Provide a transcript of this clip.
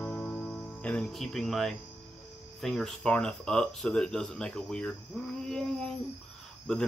And then keeping my fingers far enough up so that it doesn't make a weird, but then